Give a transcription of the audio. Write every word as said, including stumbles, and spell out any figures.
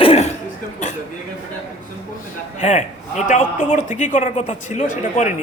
System করতে দিয়ে এখান থেকে অ্যাপ্লিকেশন করলে ডাক্তার। হ্যাঁ, এটা অক্টোবর থেকেই করার কথা ছিল, সেটা করেনি।